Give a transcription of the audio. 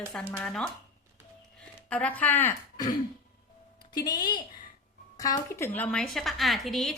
Sun มาเนาะ เอาละค่ะ ทีนี้ เขาคิดถึงเราไหมใช่ปะทีนี้